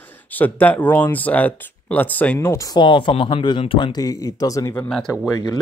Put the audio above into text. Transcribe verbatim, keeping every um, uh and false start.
So that runs at, let's say, not far from a hundred and twenty. It doesn't even matter where you live.